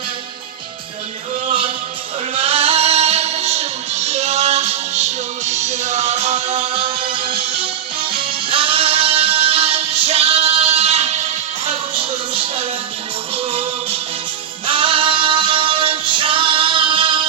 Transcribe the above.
그러면 얼마나 좋을까, 좋을까. 난 참 바보처럼 살았네요. 난 참.